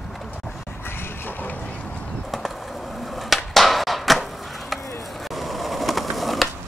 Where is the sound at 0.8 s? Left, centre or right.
Left.